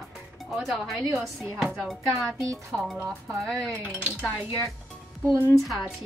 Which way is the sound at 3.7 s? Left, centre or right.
Right.